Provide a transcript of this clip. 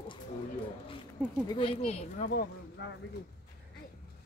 Oh iya. Niku, kenapa? Niku.